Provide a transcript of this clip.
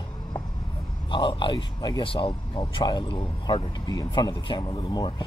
I guess I'll try a little harder to be in front of the camera a little more.